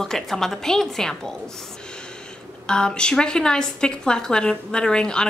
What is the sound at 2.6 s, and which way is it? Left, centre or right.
A woman's voice, centre.